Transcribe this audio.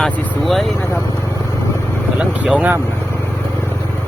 สิสวยนะครับ กำลังเขียวงามนะ